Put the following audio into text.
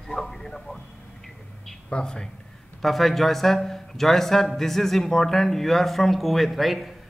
Opinion about. Thank you very much. Perfect. Perfect, Joy sir. Joy sir, this is important. You are from Kuwait, right?